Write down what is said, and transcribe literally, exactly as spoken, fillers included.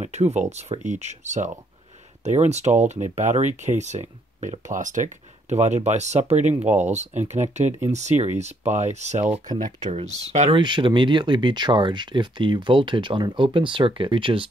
two volts for each cell. They are installed in a battery casing made of plastic, divided by separating walls and connected in series by cell connectors. Batteries should immediately be charged if the voltage on an open circuit reaches